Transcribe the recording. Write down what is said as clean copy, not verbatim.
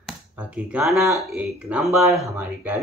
बाकी गाना एक नंबर हमारी प्यारी।